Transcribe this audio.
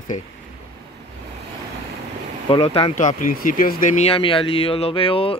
Por lo tanto, a principios de Miami allí yo lo veo.